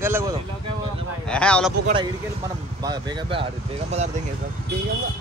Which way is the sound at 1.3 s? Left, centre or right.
Centre.